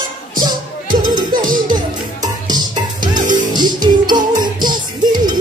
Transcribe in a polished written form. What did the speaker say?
Dirty baby, if you wanna impress me.